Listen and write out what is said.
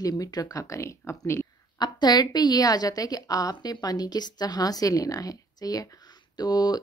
Limit रखा करें अपने लिए। अब थर्ड पे ये आ जाता है कि आपने पानी किस तरह से लेना है, सही है। तो